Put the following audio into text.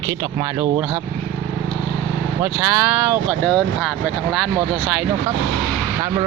คิดออกมาดูนะครับ เมื่อเช้าก็เดินผ่านไปทางร้านมอเตอร์ไซค์นะครับ ร้านมอ